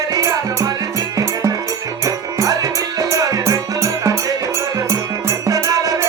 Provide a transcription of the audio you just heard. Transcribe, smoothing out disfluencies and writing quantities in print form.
అరివిల్లులోని రంగులు నా చెలి సొగసులు చందనాల.